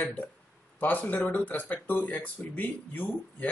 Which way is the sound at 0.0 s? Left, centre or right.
Left.